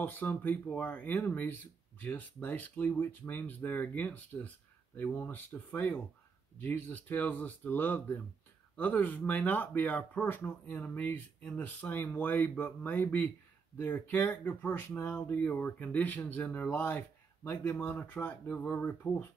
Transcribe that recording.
Some people our enemies, just basically, which means they're against us. They want us to fail. Jesus tells us to love them. Others may not be our personal enemies in the same way, but maybe their character, personality, or conditions in their life make them unattractive or